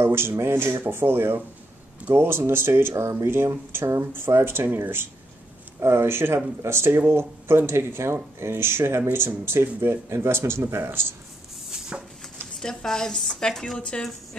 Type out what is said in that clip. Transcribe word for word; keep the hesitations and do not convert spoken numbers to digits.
Which is managing your portfolio. Goals in this stage are medium term, five to ten years. Uh, you should have a stable put and take account, and you should have made some safe investments in the past. Step five, speculative.